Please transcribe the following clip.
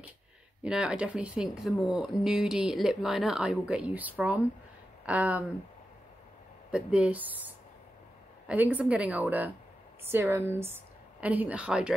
You know, I definitely think the more nudie lip liner I will get use from. But this, I think as I'm getting older, serums, anything that hydrates.